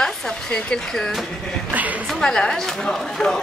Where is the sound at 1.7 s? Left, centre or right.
Right.